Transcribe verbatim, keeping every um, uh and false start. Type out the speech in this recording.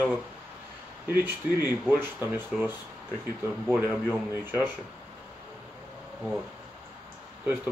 Или четыре и больше, там, если у вас какие-то более объемные чаши. Вот. То есть